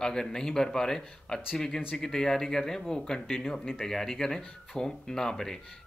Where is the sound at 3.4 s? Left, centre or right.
Centre.